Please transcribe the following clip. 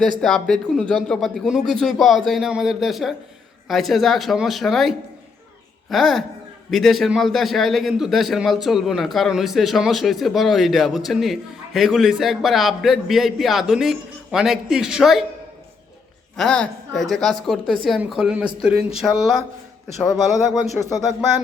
দেশে আপডেট কোনো যন্ত্রপাতি কোনো কিছুই পাওয়া যায় না আমাদের দেশে। আচ্ছা যাক, সমস্যা নাই। হ্যাঁ, বিদেশের মাল দেশে আইলে কিন্তু দেশের মাল চলবো না, কারণ হইছে সমস্যা হয়েছে বড় এইটা, বুঝছেন নি? সেগুলি হইছে একবারে আপডেট, ভিআইপি, আধুনিক, অনেক টিকসই। হ্যাঁ, এই যে কাজ করতেছি আমি খলিল মিস্ত্রি, ইনশাল্লাহ। তো সবাই ভালো থাকবেন, সুস্থ থাকবেন।